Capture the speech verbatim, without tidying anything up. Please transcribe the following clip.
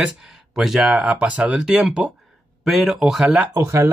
Pues ya ha pasado el tiempo, pero ojalá, ojalá.